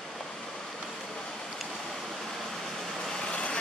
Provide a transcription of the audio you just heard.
(no speech)